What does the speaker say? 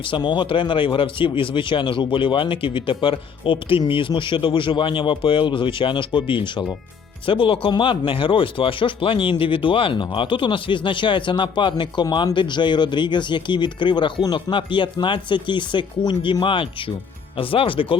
В самого тренера, і в гравців, і, звичайно ж, у вболівальників відтепер оптимізму щодо виживання в АПЛ, звичайно ж, побільшало. Це було командне геройство, а що ж в плані індивідуального? А тут у нас відзначається нападник команди Джей Родрігес, який відкрив рахунок на 15-й секунді матчу. Завжди, коли